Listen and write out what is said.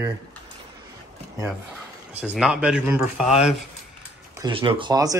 Here we have, this is not bedroom number 5 because there's no closet.